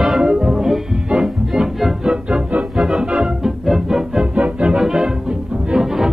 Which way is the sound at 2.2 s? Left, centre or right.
Centre.